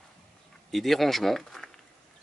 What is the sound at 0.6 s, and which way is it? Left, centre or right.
Speech, centre.